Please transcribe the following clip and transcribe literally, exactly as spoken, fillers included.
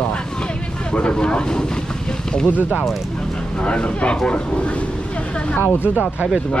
无就无。我不知道哎。来两百块。啊，我知道台北怎么。